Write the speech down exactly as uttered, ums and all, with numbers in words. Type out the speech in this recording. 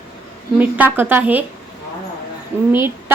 मीठ टाकत आहे. मीठ.